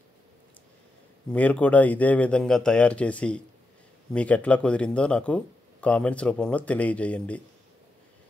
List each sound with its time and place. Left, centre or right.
1.3 s speech: centre